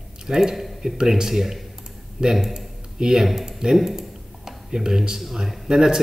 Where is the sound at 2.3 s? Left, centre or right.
Centre.